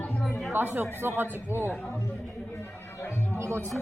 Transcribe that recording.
맛이 없어가지고 이거.